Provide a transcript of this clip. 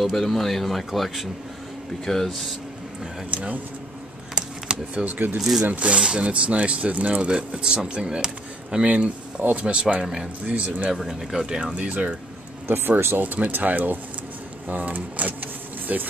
Little bit of money into my collection because, you know, it feels good to do them things, and it's nice to know that it's something that, I mean, Ultimate Spider-Man, these are never going to go down. These are the first Ultimate title. They